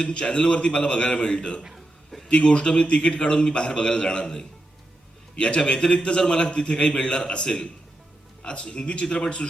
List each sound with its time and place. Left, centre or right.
0.0 s a man's voice: left
5.6 s a man's voice: left